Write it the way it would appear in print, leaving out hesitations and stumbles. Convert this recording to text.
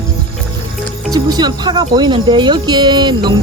지금 보시면 파가 보이는데 여기에.